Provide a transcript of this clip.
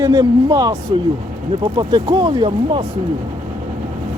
Масою. Не по патикові, а масою.